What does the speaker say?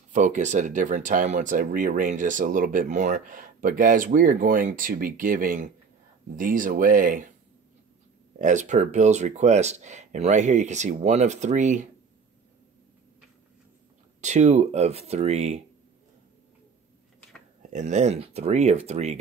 Focus at a different time once I rearrange this a little bit more. But guys, we are going to be giving these away as per Bill's request. And right here you can see 1 of 3, 2 of 3, and then 3 of 3,